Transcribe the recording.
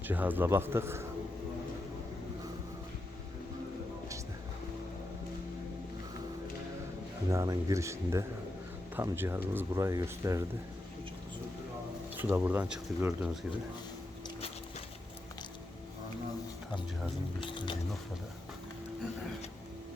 Cihazla baktık. İşte binanın girişinde tam cihazımız burayı gösterdi. Su da buradan çıktı gördüğünüz gibi. Tam cihazın gösterdiği noktada.